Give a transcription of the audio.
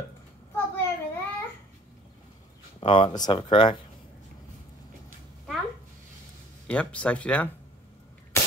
Probably over there. All right, let's have a crack. Down? Yep, safety down.